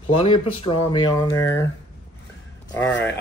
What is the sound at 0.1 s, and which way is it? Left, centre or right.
Speech, centre.